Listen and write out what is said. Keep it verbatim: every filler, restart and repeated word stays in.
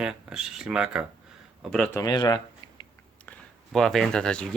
Aż ślimaka obrotomierza. Była wyjęta ta dźwignia.